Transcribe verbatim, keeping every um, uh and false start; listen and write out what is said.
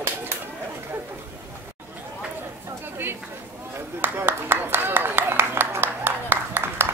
Go get.